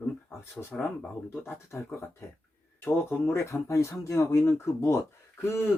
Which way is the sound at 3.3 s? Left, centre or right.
Left.